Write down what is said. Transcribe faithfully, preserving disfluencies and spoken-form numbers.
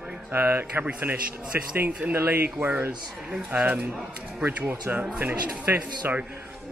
Uh, Cadbury finished fifteenth in the league, whereas um, Bridgwater finished fifth. So.